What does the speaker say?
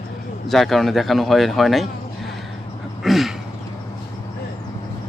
যার কারণে দেখানো হয় নাই।